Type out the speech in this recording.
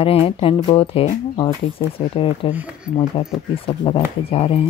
रहे हैं, ठंड बहुत है और ठीक से स्वेटर वेटर मोजा टोपी सब लगा के जा रहे हैं।